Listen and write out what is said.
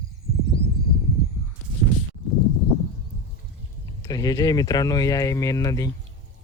तर हे जे मित्रांनो, हे आहे मेन नदी.